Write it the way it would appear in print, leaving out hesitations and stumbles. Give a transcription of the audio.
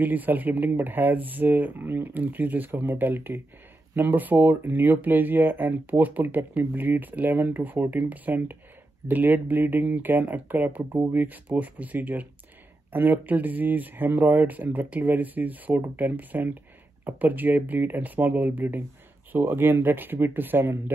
Usually self-limiting but has increased risk of mortality. Number 4, neoplasia and post-polypectomy bleeds 11 to 14%. Delayed bleeding can occur up to 2 weeks post-procedure. Anorectal disease, hemorrhoids and rectal varices 4 to 10%, upper GI bleed and small bowel bleeding. So again, let's repeat to 7.